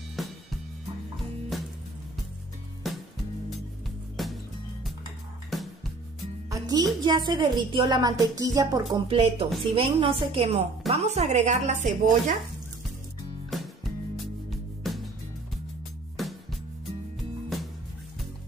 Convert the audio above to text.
Aquí ya se derritió la mantequilla por completo. Si ven, no se quemó. Vamos a agregar la cebolla.